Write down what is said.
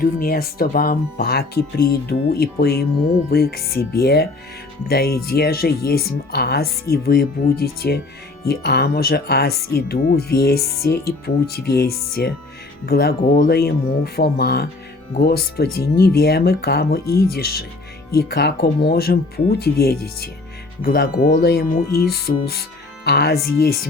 Место вам, паки прииду и поиму вы к себе, да идеже есмь аз, и вы будете, и аможе аз иду, весте и путь весте. Глагола ему Фома: Господи, не вемы, камо идеши, и како можем путь ведети? Глагола ему Иисус: Аз есмь.